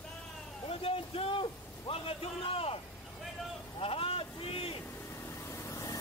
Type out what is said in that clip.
Muy bien, tu? Buon retorno! Abuelo! Ah, si!